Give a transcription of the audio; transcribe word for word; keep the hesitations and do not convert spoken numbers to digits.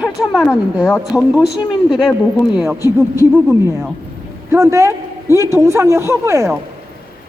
팔천만 원인데요. 전부 시민들의 모금이에요. 기금, 기부금이에요. 그런데 이 동상이 허구예요.